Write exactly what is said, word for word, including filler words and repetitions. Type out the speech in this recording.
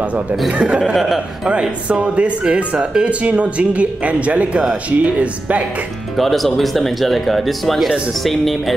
Oh, damn it. Alright, so this is uh, Eichi no Jingi Angelica. She is back. Goddess of Wisdom Angelica. This one Yes. shares the same name as